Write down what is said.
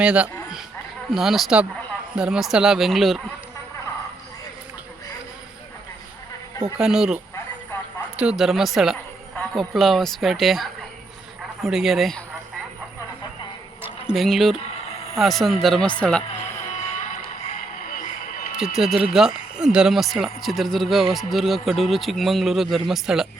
Ashwamedha non stop Dharmasthala Bengaluru. Kukanur to Dharmasthala, Koppal, Hosapete, Mudigere, Bengaluru, Hassan Dharmasthala, Chitradurga Dharmasthala, Chitradurga, Hosadurga, Kadur, Chikkamagaluru, Dharmasthala.